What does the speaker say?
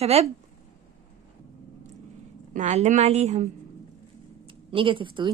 شباب، نعلم عليها negative.